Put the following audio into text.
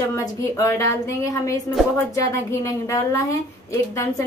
चम्मच घी और डाल देंगे। हमें इसमें बहुत ज्यादा घी नहीं डालना है, एकदम से।